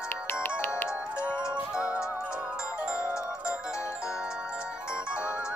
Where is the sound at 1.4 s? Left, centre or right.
Centre.